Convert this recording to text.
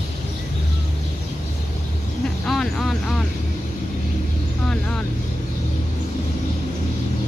ອ້ອນ ອ້ອນ ອ້ອນ ອ້ອນ ອ້ອນ.